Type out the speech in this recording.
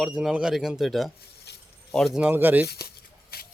Original গাড়ি কিন্তু এটা, অরিজিনাল গাড়ি।